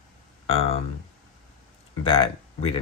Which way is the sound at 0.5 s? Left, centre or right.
Centre.